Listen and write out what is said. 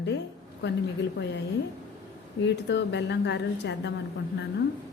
కొన్ని మిగిలిపోయాయి. వీటితో బెల్లం గారెలు చేద్దాం అనుకుంటున్నాను.